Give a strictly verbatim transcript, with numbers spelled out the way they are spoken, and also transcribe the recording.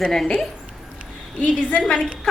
అండి. ఈ డిజైన్ మనకి.